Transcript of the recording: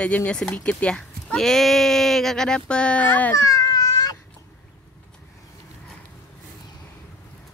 Tajamnya sedikit ya. Yeay, kakak dapet.